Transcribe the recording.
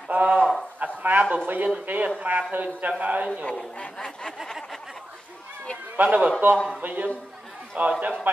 អាត្មាបើមានគេអាត្មាធ្វើអញ្ចឹងហើយញោម ប៉ុន្តែបើទោះមិនមានអញ្ចឹង។